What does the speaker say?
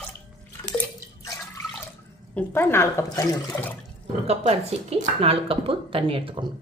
இப்போ 4 கப்பு தண்ணி ஊற்றிக்கிறோம். ஒரு கப்பு அரிசிக்கு 4 கப்பு தண்ணி எடுத்துக்கணும்.